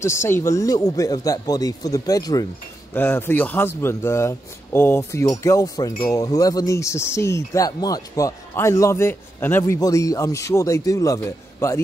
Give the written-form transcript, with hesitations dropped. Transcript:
To save a little bit of that body for the bedroom, for your husband, or for your girlfriend, or whoever needs to see that much. But I love it, and everybody, I'm sure they do love it. But at the